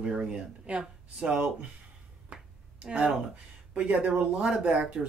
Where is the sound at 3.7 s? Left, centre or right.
Right.